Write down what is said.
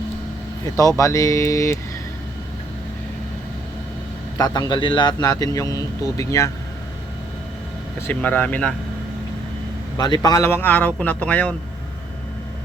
Ito, bali tatanggalin lahat natin yung tubig niya kasi marami na. Bali pangalawang araw ko na to ngayon.